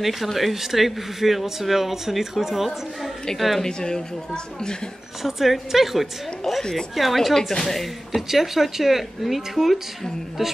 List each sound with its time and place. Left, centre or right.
0.0 s speech: centre
3.6 s a woman's voice: centre
5.2 s speech: centre
8.3 s speech: centre